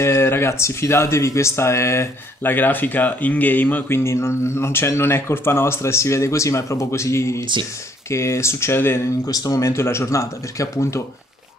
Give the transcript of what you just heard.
Ragazzi, fidatevi, questa è la grafica in game, quindi non è colpa nostra se si vede così, ma è proprio così che succede in questo momento della giornata, perché appunto.